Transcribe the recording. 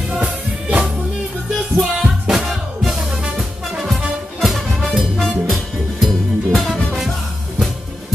Don't believe it, just watch.